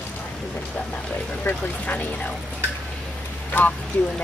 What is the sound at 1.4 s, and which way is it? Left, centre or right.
Speech, left.